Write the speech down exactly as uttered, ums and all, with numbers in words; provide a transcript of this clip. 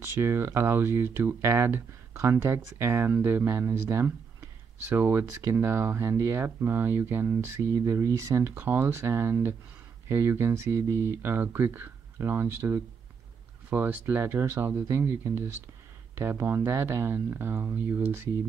Uh, allows you to add contacts and uh, manage them. So it's kinda handy app. Uh, you can see the recent calls, and here you can see the uh, quick launch to the first letters of the things. You can just tap on that and uh, you will see.